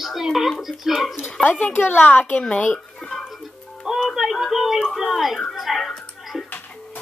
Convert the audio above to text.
Staring at the TNT. I think you're lagging, mate. Oh my god, guys.